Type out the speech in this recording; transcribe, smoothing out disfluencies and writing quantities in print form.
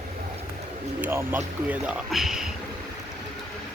Myak Veda.